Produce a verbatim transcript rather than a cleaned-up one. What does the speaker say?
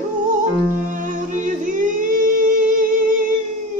Lumière.